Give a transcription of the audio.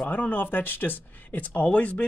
I don't know if that's just, it's always been.